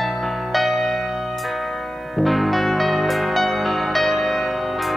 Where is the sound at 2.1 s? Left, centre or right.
Centre.